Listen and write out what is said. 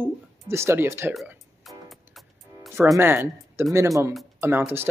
The study of Torah. For a man, the minimum amount of